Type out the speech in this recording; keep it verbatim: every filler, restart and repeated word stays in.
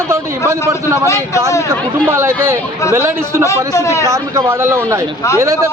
తోటి ఇబ్బంది పడుతున్నామని కార్మిక కుటుంబాలు అయితే వెల్లడిస్తున్న పరిస్థితి కార్మిక వాడల్లో ఉన్నాయి. ఏదైతే.